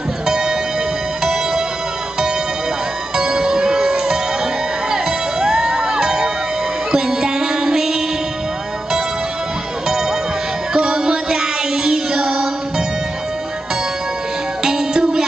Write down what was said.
Cuéntame cómo te ha ido en tu viaje.